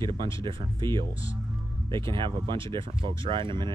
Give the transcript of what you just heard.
Get a bunch of different feels. They can have a bunch of different folks riding them, and